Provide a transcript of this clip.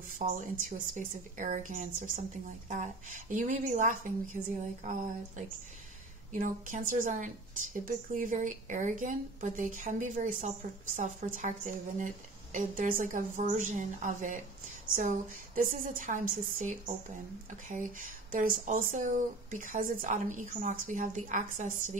Fall into a space of arrogance or something like that. And you may be laughing because you're like, oh, like, you know, Cancers aren't typically very arrogant, but they can be very self-protective, and there's like a version of it. So this is a time to stay open, okay? There's also, because it's autumn equinox, we have the access to the